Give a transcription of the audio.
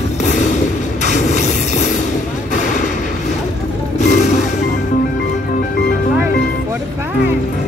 All right, 4 to 5.